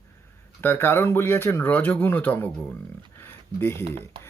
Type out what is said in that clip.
তার কারণ বলিয়াছেন রজগুণ ও তমগুণ দেহে।